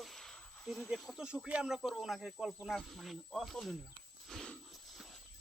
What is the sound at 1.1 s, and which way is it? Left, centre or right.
Speech, centre.